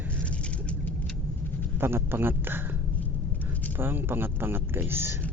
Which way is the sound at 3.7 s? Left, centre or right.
Right.